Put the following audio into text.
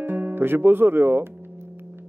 Takže pozor, jo.